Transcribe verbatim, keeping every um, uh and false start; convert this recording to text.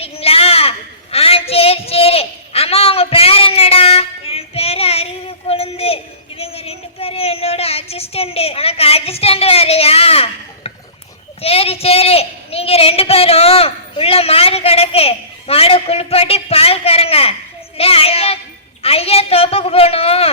அப்படிங்களா? ஆ, சரி சரி. அம்மா, உங்க பேர் என்னடா? என் பேரு அறிவு கொழுந்து. இவங்க ரெண்டு பேரும் என்னோட அசிஸ்டண்ட். உனக்கு அசிஸ்டன்ட் வேறயா? சரி சரி. நீங்க ரெண்டு பேரும் உள்ள மாடு கிடக்கு, மாடு குளிப்பாட்டி பால் கறங்க. டேய், ஐயா ஐயா தோப்புக்கு போகணும்.